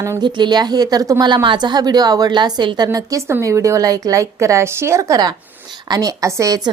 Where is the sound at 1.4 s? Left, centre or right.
Right.